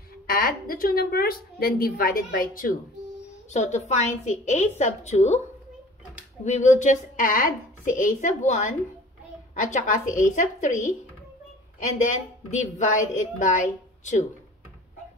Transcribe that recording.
Add the two numbers, then divide it by 2. So to find si A sub 2, we will just add si A sub 1 at saka si A sub 3, and then divide it by 2.